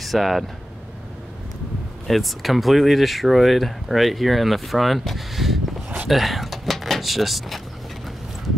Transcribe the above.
Sad. It's completely destroyed right here in the front. It's just.